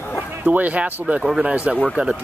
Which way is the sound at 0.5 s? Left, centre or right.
Right.